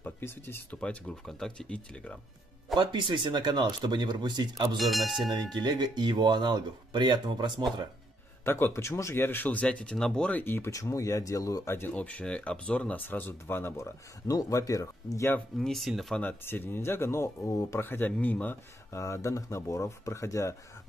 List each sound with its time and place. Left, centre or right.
0.0 s speech: left
0.7 s speech: centre
2.7 s speech: right
4.7 s speech: centre
5.3 s speech: right
8.5 s speech: left; by 10.4 s centre
10.4 s speech: left
10.7 s speech: left
11.9 s speech: centre
13.7 s speech: left
15.5 s speech: centre
16.2 s speech: left
18.9 s speech: left